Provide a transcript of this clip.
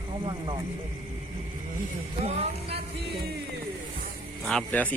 เขากำลังนอนเล่น ครับเหลือ